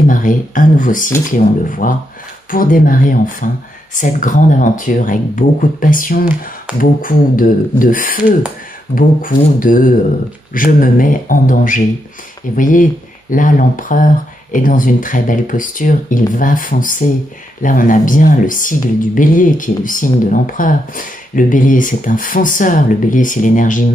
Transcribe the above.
Démarrer un nouveau cycle, et on le voit, pour démarrer enfin cette grande aventure avec beaucoup de passion, beaucoup de feu, beaucoup de je me mets en danger. Et vous voyez, là, l'empereur est dans une très belle posture, il va foncer. Là, on a bien le sigle du bélier qui est le signe de l'empereur. Le bélier, c'est un fonceur. Le bélier, c'est l'énergie.